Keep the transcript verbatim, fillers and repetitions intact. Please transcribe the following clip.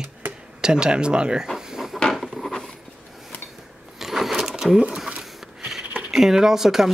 ten times longer. Ooh. And it also comes